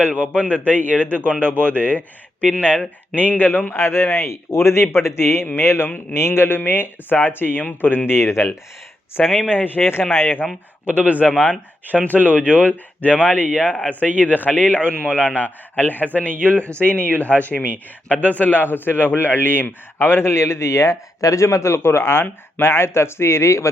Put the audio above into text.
ஒப்பந்தத்தை எடுத்துக்கொண்டபோது பின்னர் நீங்களும் அதனை உறுதிப்படுத்தி மேலும் நீங்களுமே சாட்சியும் புரிந்தீர்கள். சங்கைமிகு ஷேഖ நாயகம் குதுபு ஜமான் ஷம்சுல் உஜூத் ஜமாலியா அசையீத் ஹலீல் அவுன் மௌலானா அல் ஹசனியுல் ஹுசைனியுல் ஹாஷிமி கத்தசல்லாஹு சிர்ரஹுல் அலீம் அவர்கள் எழுதிய தர்ஜுமத்துல் குர்ஆன் மஅ தப்சீரி.